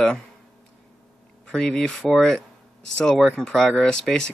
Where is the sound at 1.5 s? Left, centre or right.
Centre.